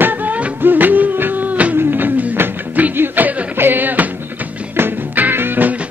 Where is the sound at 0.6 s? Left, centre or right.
Right.